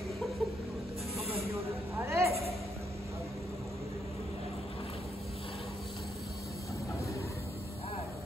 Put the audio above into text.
Allez.